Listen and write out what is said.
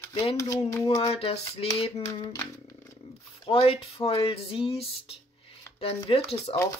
Wenn du nur das Leben freudvoll siehst, dann wird es auch